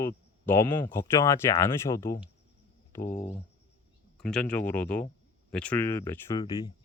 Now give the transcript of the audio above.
너무 걱정하지 않으셔도 또 금전적으로도 매출이.